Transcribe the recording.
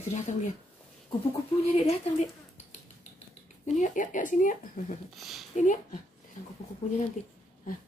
Itu datang dia. Kupu-kupunya dia datang, Dek. Ini ya, ya, ya, sini ya. Sini ya. Datang kupu-kupunya nanti.